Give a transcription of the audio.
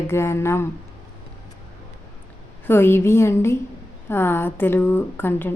గగనం. సో ఇవి అండి తెలుగు కంటెంట్.